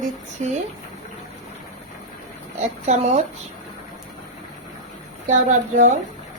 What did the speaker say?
দিচ্ছি 1 চামচ কেওড়ার জল।